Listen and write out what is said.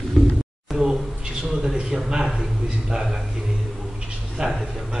Quando ci sono delle fiammate in cui si parla, che ci sono state fiammate.